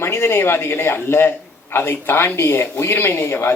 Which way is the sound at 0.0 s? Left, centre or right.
Left.